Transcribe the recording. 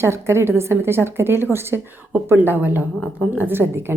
ശർക്കര ഇടുന്ന സമയത്ത് ശർക്കരയിൽ കുറച്ച് ഉപ്പുണ്ടാവുമല്ലോ, അപ്പം അത് ശ്രദ്ധിക്കണം.